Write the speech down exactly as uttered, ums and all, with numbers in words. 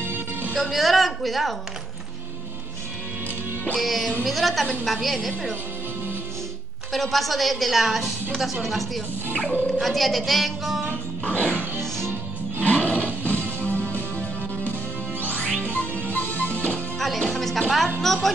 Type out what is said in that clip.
Que un Nidoran, cuidado. Que un Nidoran también va bien, ¿eh? Pero... Pero paso de, de las putas hordas, tío. A ti ya te tengo. Vale, déjame escapar. No, coño.